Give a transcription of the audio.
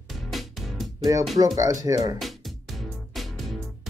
Leo Block as hair.